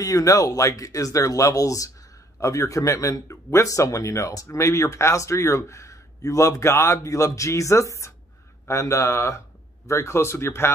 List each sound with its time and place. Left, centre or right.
0.0 s speech: left